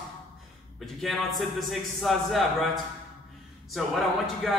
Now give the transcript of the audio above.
But you cannot sit this exercise up, right? So what I want you guys